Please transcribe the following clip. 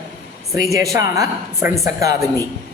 ശ്രീജേഷാണ്, friends academy.